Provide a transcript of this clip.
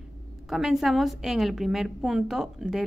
Comenzamos en el primer punto de